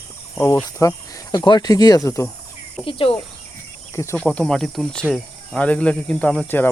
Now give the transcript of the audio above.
অবস্থা। ঘর ঠিকই আছে তো, কিছু কিছু কত মাটি তুলছে। আর এগুলোকে কিন্তু আমরা চেরা।